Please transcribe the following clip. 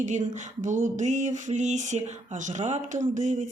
Він блудив в лісі, аж раптом дивиться.